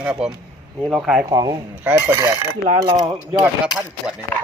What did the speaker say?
ครับผม นี่เราขายของ ขายปลาแดก ที่ร้านเรายอด ขวดละ1,000ขวดนี่ครับ